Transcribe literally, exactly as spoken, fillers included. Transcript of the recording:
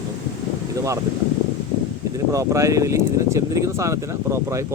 ഇത് മാറത്തില്ല. ഇതിന് പ്രോപ്പറായ രീതിയിൽ ഇതിന് ചെന്നിരിക്കുന്ന സാധനത്തിന് പ്രോപ്പറായി.